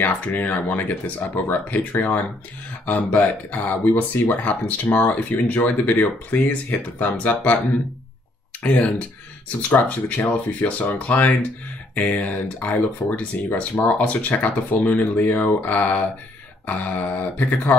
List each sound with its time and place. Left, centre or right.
0.0 s speech: left
8.6 s speech: left